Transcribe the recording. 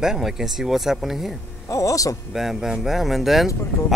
Bam, I can see what's happening here. Oh, awesome. Bam, bam, bam. And then